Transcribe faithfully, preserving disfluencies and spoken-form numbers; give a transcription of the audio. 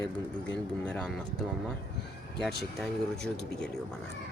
Bugün bunları anlattım ama gerçekten yorucu gibi geliyor bana.